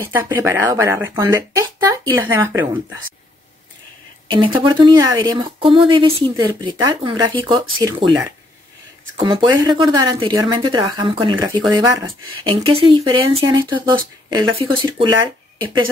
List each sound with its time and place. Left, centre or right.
0.0 s speech: centre
4.3 s speech: centre
9.2 s speech: centre